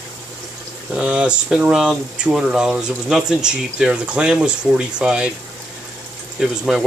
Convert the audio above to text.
Spent around $200. It was nothing cheap there. The clam was $45. It was my